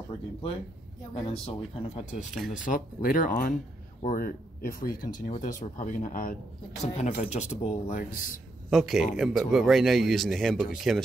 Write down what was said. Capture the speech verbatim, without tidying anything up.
Gameplay. Yeah, And then so we kind of had to stand this up. Later on, we're if we continue with this, we're probably gonna add some kind of adjustable legs. Um, to Okay, and but, but right now you're using the Handbook of Chemistry.